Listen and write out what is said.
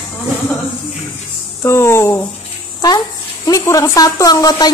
Tuh, kan? Ini kurang satu anggotanya.